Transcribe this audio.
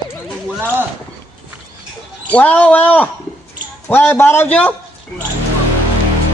ઓય આવો, ઓય આવો, ઓય બહાર આવજો.